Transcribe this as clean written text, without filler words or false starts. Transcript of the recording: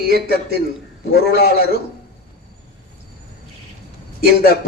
இயக்கத்தின் பொருளாளரும் இந்த